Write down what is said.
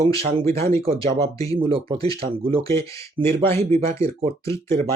সাংবিধানিক ও জবাবদিহিমূলক প্রতিষ্ঠানগুলোকে নির্বাহী বিভাগের কর্তৃত্বের।